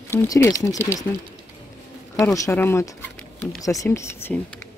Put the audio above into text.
Ну, интересно, интересно. Хороший аромат. За 77.